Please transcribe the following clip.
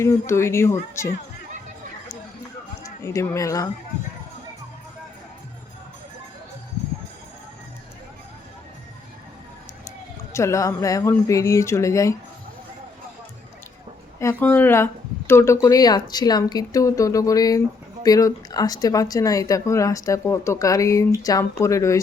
তৈরি হচ্ছে। এই যে মেলা। চলো আমরা এখন বেরিয়ে চলে যাই। এখন টোটো করেই যাচ্ছিলাম, কিন্তু টোটো করে ফেরত আসতে পারছে না। এই দেখো রাস্তা কত গাড়ি জাম পড়ে রয়েছে।